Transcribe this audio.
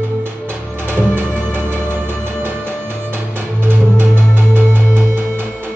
(no speech)